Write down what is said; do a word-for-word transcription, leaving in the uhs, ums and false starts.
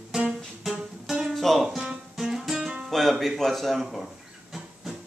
So, play a B flat seven chord.